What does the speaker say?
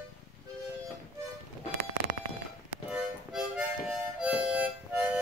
(no speech)